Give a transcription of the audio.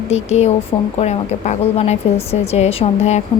দিকে ও ফোন করে আমাকে পাগল বানায় ফেলছে যে সন্ধ্যায় এখন।